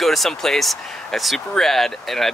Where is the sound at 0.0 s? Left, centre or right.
Centre.